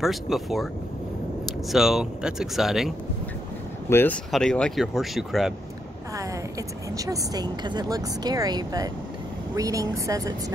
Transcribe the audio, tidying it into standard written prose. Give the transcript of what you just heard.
Person before, so that's exciting. Liz, how do you like your horseshoe crab? It's interesting because it looks scary, but reading says it's